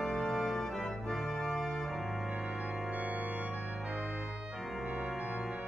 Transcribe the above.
(no speech)